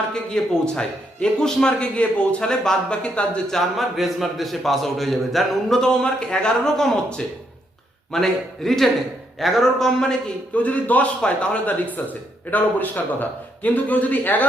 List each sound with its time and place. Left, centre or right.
0.1 s a man's voice: centre
3.5 s a man's voice: centre
10.5 s a man's voice: left